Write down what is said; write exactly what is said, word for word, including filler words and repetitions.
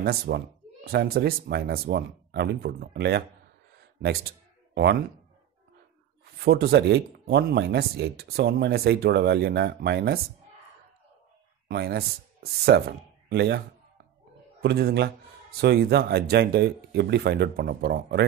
Minus one. So answer is minus one அப்படின்னு போடணும் இல்லையா? Next one four two are eight, one minus eight. So one minus எயிட்டோட value என்ன? Minus minus seven இல்லையா? புரிஞ்சுதுங்களா? So இதுதான் அட்ஜாயிண்ட்டை எப்படி ஃபைண்ட் அவுட் பண்ண போகிறோம்.